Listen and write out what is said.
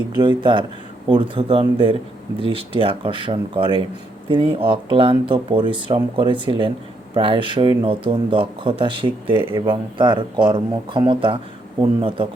শীঘ্রই তার ঊর্ধ্বতনদের দৃষ্টি আকর্ষণ করে। তিনি অক্লান্ত পরিশ্রম করেছিলেন, প্রায়শই নতুন দক্ষতা শিখতে এবং তার কর্মক্ষমতা উন্নত।